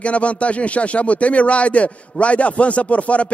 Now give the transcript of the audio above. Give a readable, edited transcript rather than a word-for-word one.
Pequena vantagem, Chachamutemi Rider. Rider avança por fora.